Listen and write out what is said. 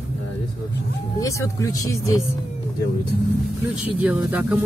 Да, здесь вообще ничего. Есть вот ключи здесь. Делают. Ключи делают, да. Кому